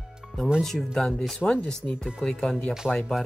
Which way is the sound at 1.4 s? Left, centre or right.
Centre.